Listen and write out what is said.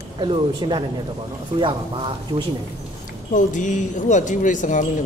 အဲ့လိုရှင်းပြနိုင်တဲ့အတွက်ပေါ့နော်အစိုးရမှာဘာအကျိုးရှိနိုင်လဲ။ ဟုတ်ဒီအခုက tea break 15မိနစ်။